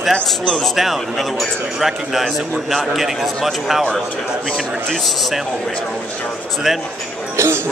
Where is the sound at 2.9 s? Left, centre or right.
Centre.